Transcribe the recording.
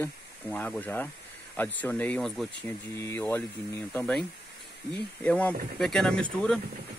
Com água já. Adicionei umas gotinhas de óleo de ninho também. E é uma pequena mistura.